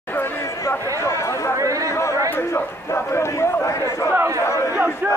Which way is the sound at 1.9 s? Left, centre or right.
Left.